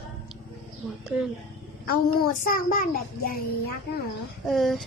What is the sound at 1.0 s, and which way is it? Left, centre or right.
Speech, centre.